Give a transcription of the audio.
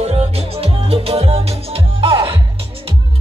Ah.